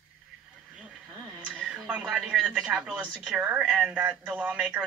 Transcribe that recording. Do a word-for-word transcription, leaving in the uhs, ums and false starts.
Well, I'm glad to hear that the Capitol is secure and that the lawmakers.